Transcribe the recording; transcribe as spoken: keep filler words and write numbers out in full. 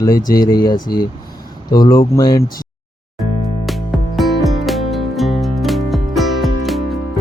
લઈ જઈ રહ્યા છીએ. તો વ્લોગમાં એન્ડ.